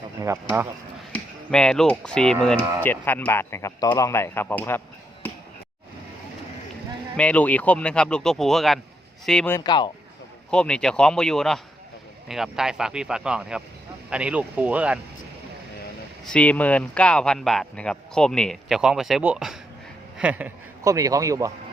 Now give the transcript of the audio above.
นะครับเนาะ แม่ลูก47,000 บาทนะครับต่อรองได้ครับขอบคุณครับ แม่ลูกอีกคมหนึงครับ ลูกตัวผู้เท่ากัน49,000คมนี่เจะของบ่อยู่เนาะ นี่ครับทายฝากพี่ฝากน้องนะครับ อันนี้ลูกผู้เท่ากัน49,000 บาทนะครับโคมนี่เจ้าของไปใช้บุ โคมนี่เจ้าของอยู่บ่